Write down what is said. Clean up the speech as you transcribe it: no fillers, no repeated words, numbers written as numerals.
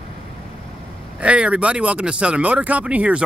Hey everybody, welcome to Southern Motor Company. Here's